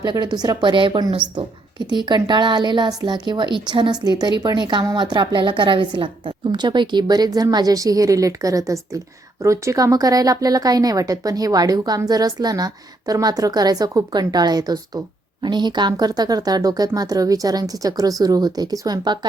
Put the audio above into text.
आपल्याकडे दुसरा पर्याय पण नसतो. कितीही कंटाळा आलेला असला किंवा इच्छा नसली तरी पण हे कामं मात्र आपल्याला करावेच लागतात. तुमच्यापैकी बरेच जण माझ्याशी हे रिलेट करत असतील. रोजची कामं करायला आपल्याला काही नाही वाटत, पण हे वाढीव काम जर असलं ना तर मात्र करायचा खूप कंटाळा येत असतो. आणि हे काम करता करता डोक्यात मात्र विचारांचे चक्र सुरू होते की स्वयंपाक.